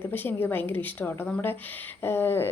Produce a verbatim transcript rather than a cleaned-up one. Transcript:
പക്ഷേ എനിക്ക് ഭയങ്കര ഇഷ്ടമാണ് കേട്ടോ. നമ്മുടെ.